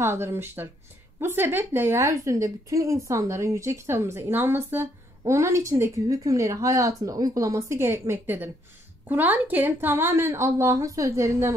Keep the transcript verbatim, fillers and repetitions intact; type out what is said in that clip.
Kaldırmıştır. Bu sebeple yeryüzünde bütün insanların yüce kitabımıza inanması, onun içindeki hükümleri hayatında uygulaması gerekmektedir. Kur'an-ı Kerim tamamen Allah'ın sözlerinden.